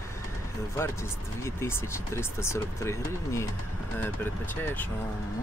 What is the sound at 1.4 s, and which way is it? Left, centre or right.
Speech, centre.